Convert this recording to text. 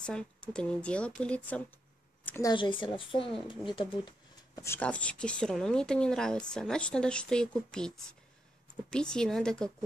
Это не дело пылиться. Даже если она в сумму где-то будет в шкафчике, все равно мне это не нравится. Значит, надо что-то ей купить. Купить ей надо.